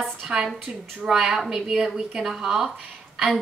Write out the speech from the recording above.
It's time to dry out, maybe a week and a half, and